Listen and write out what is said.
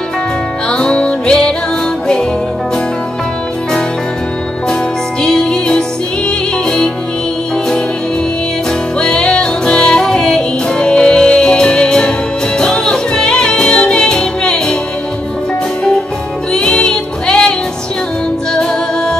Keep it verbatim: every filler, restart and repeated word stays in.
On red, on red, still you see. Well, my head goes round and round with questions of.